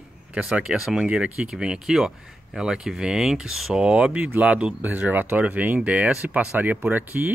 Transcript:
Que essa mangueira aqui que vem aqui, ó. Ela que vem, que sobe, lá do reservatório vem, desce, passaria por aqui.